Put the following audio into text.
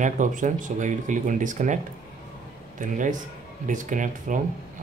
Option. So I will click on disconnect. Then guys, disconnect from.